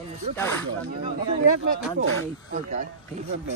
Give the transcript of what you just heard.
I think we have met before. Okay.